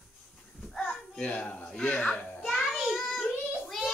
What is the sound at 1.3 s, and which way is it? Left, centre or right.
Speech, left.